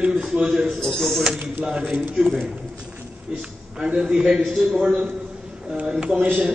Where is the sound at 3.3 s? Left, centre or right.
Centre.